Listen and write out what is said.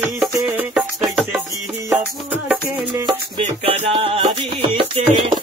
से, कैसे जी अब अकेले बेकरारी से।